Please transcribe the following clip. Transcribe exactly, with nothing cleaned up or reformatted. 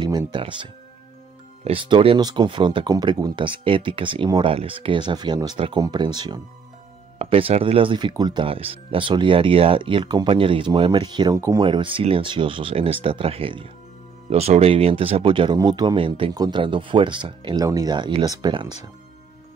Alimentarse. La historia nos confronta con preguntas éticas y morales que desafían nuestra comprensión. A pesar de las dificultades, la solidaridad y el compañerismo emergieron como héroes silenciosos en esta tragedia. Los sobrevivientes se apoyaron mutuamente, encontrando fuerza en la unidad y la esperanza.